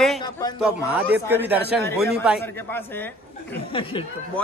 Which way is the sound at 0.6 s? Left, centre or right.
Centre.